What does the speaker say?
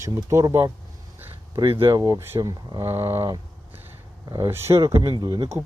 І торба прийде, в общем. Що рекомендую? Не.